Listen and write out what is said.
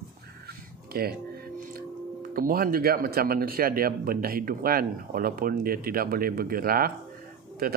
Okey. Tumbuhan juga macam manusia, dia benda hidup kan, walaupun dia tidak boleh bergerak.